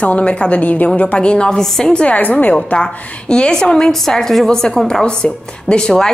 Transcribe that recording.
No Mercado Livre, onde eu paguei R$ 900 no meu, tá? E esse é o momento certo de você comprar o seu. Deixa o like.